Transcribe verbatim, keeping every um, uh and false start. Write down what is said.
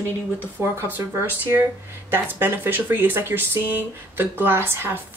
With the Four Cups reversed here, that's beneficial for you. It's like you're seeing the glass half.